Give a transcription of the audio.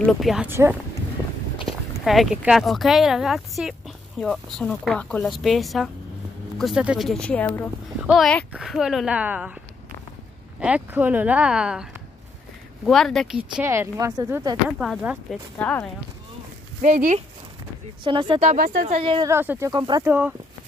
Lo piace. Che cazzo. Ok ragazzi, io sono qua con la spesa. Costata 10 euro. Oh, eccolo là. Eccolo là. Guarda chi c'è, è rimasto tutto il tempo ad aspettare. Vedi? Sono stato abbastanza generoso, ti ho comprato.